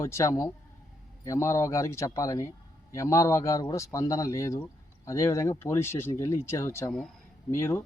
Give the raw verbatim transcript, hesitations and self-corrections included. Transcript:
వచ్చాము ఎంఆర్ఓ గారికి చెప్పాలని. ఎంఆర్ఓ గారు కూడా స్పందన లేదు. అదేవిధంగా పోలీస్ స్టేషన్కి వెళ్ళి ఇచ్చేసి వచ్చాము. మీరు.